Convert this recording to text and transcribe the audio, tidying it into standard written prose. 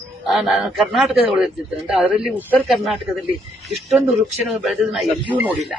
ನಾನು ಕರ್ನಾಟಕದ ಒಳಗಿದ್ದರಿಂದ ಅದರಲ್ಲಿ ಉತ್ತರ ಕರ್ನಾಟಕದಲ್ಲಿ ಇಷ್ಟೊಂದು ವೃಕ್ಷಗಳು ಬೆಳೆದಿದ್ದು ನಾ ಎಲ್ಲಿಯೂ ನೋಡಿಲ್ಲ.